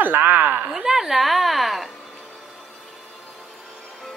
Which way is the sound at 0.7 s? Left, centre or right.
Centre.